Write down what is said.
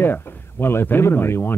Yeah. Well, if anybody wants.